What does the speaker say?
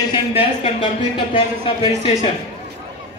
Desk and complete the process of registration.